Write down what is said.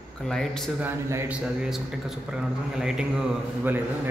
Lights కానీ lights అవి వేసుకుంటే ఇంకా సూపర్గా ఉంటుంది. ఇంకా లైటింగ్ ఇవ్వలేదు.